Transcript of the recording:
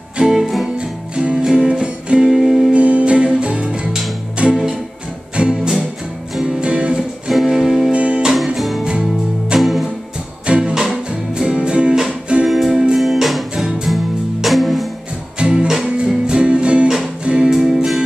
(no speech)